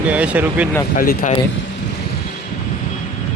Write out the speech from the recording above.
Eicher ઊભી ના ખાલી થાય.